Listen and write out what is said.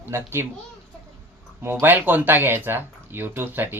नक्की मोबाईल कोणता घ्यायचा यूट्यूबसाठी.